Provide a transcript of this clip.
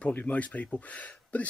Probably most people. But it's